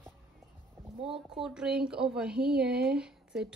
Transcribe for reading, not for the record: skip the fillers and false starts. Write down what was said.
More cool drink over here. It's a